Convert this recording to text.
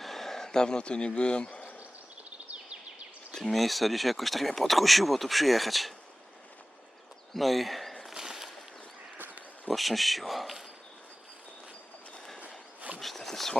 Dawno tu nie byłem. W tym miejscu dzisiaj jakoś tak mnie podkusiło tu przyjechać. No i poszczęściło. Kurde, te słońce.